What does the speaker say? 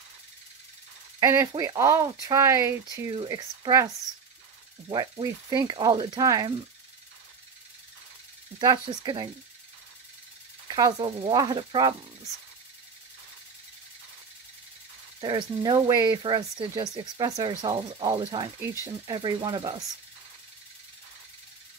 And if we all try to express what we think all the time, that's just going to cause a lot of problems. There's no way for us to just express ourselves all the time, each and every one of us.